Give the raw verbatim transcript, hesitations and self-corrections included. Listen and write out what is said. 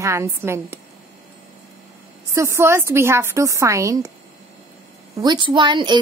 Enhancement. So first we have to find which one is